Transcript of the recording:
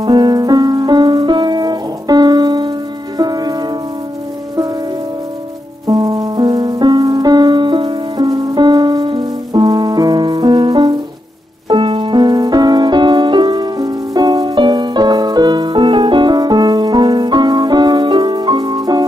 (no speech)